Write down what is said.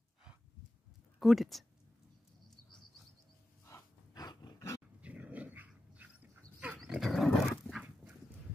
Gut jetzt.